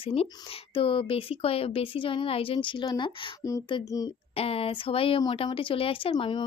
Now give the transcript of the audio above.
তো বেশি জনের আয়োজন ছিল না। তো সবাই মোটামুটি চলে আসছে আর মামিমা।